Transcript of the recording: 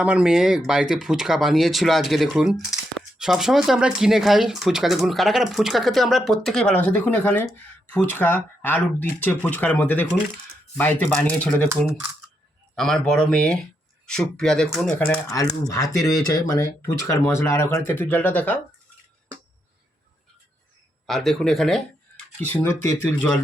আমার মেয়ে বাড়িতে ফুচকা বানিয়েছিল আজকে। দেখুন, সবসময় তো আমরা কিনে খাই ফুচকা। দেখুন কারা কারা ফুচকা খেতে আমরা প্রত্যেকেই ভালোবাসি। দেখুন এখানে ফুচকা আলু দিচ্ছে ফুচকার মধ্যে। দেখুন বাড়িতে বানিয়েছিল। দেখুন আমার বড় মেয়ে সুপ্রিয়া, দেখুন এখানে আলু ভাতে রয়েছে, মানে ফুচকার মশলা। আর ওখানে তেঁতুল জলটা দেখাও। আর দেখুন এখানে কি সুন্দর তেঁতুল জল।